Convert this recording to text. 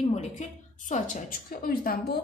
Molekül su açığa çıkıyor. O yüzden bu